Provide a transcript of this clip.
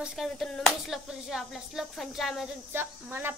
नमस्कार मित्रांनो, मी श्लोक परदेशी, आपल्या श्लोक फन चॅनलमध्ये तुमचं मना.